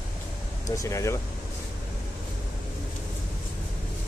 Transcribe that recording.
Dari sini aja lah.